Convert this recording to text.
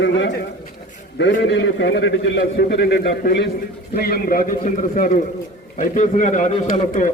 గౌరవనీయులు కామారెడ్డి జిల్లా superintendent of police Shri M Rajesh Chandra sir IPS గారి ఆదేశాలతో.